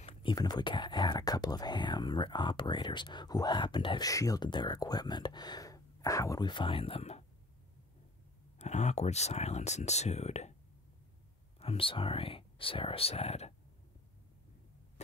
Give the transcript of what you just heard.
Even if we had a couple of ham operators who happened to have shielded their equipment, how would we find them? An awkward silence ensued. I'm sorry, Sarah said.